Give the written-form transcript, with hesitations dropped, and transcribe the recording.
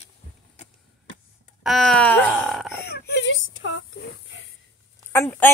You're just talking.